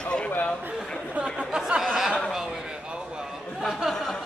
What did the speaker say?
Oh well. It's got Adderall in it. Oh well.